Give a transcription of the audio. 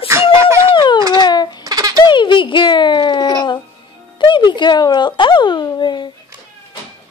She rolled over. Baby girl. Baby girl rolled over.